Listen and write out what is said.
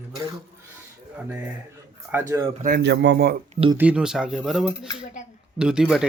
બરાબર. અને આજ ફ્રેન્ડ જમવામાં દૂધીનું શાક છે, બરાબર, દૂધી બટેકા.